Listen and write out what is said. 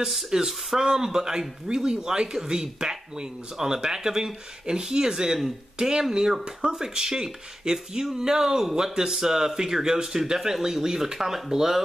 This is from, but I really like the bat wings on the back of him, and he is in damn near perfect shape. If you know what this figure goes to, definitely leave a comment below.